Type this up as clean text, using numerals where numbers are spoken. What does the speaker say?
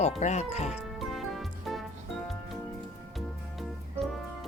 ออกรากค่ะ